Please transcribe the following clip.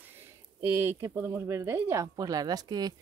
¿Qué podemos ver de ella? Pues la verdad es que